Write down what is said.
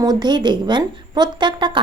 মধ্যেই দেখবেন প্রত্যেকটা।